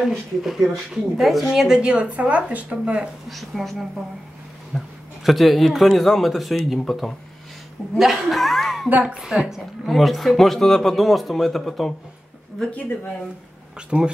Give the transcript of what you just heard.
Это пирожки, не пирожки. Дайте мне доделать салаты, чтобы кушать можно было. Да. Кстати, и кто не знал, мы это все едим потом. Да, да, кстати. Может, кто-то подумал, что мы это потом выкидываем. Что мы